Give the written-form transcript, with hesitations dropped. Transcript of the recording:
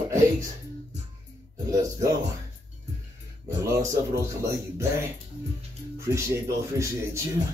Aches. And let's go. May love suffer those who love you back. Appreciate those, appreciate you.